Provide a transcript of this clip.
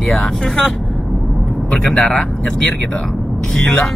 Dia berkendara, nyetir gitu. Gila.